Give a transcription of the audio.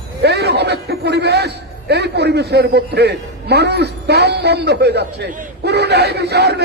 এইরকম একটি পরিবেশ, এই পরিবেশের মধ্যে মানুষ দম বন্ধ হয়ে যাচ্ছে, কোনো ন্যায় বিচার।